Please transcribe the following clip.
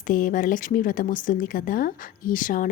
వరలక్ష్మి వ్రతం వస్తుంది కదా ఈ శ్రావణ.